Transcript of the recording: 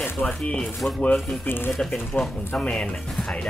ตัวที่ work work จริงๆ ก็จะเป็นพวกอุลตร้าแมนน่ะขาย